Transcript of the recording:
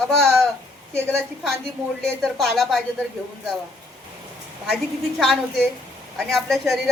बाबा, शेगलाची फांदी मोडली तर पाला पाहिजे तर घेऊन जावा. भाजी किती छान होते आणि आपल्या शरीरात.